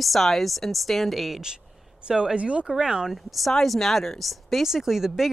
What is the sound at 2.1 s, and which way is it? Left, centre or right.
Speech, right.